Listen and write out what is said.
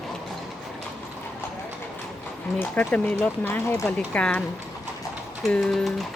นี่ก็จะมีรถม้าให้บริการ คือ